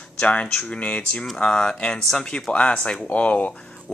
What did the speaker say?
Giant Trunades. And some people ask like, oh,